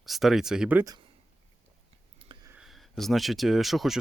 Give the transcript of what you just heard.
Старий це гібрид. Значить, що хочу.